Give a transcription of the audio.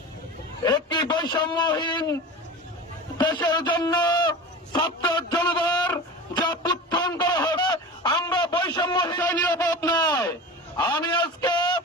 একটি বৈষম্যহীন দেশের জন্য ছাত্র জনতার যা উত্থান করা হবে, আমরা বৈষম্যহীন নিরাপদ নয়। আমি আজকে।